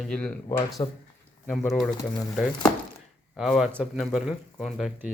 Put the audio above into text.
എങ്കിൽ WhatsApp number കൊടുക്കുന്നുണ്ട്. ആ വാട്സപ്പ് നമ്പറിൽ കോൺടാക്റ്റ് ചെയ്യുക.